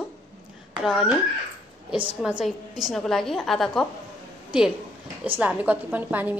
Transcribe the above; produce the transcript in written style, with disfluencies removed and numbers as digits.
र अनि यसमा चाहिँ पिस्नको लागि आधा कप तेल। यसलाई हामीले कति पनि पानी।